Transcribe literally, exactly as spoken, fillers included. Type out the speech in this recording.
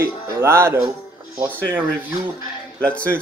Lotto. On va se faire un review là-dessus.